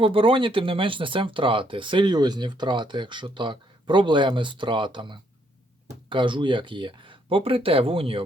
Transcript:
В обороні, тим не менш, несемо втрати. Серйозні втрати, якщо так. Проблеми з втратами. Кажу, як є. Попри те, Вуньо,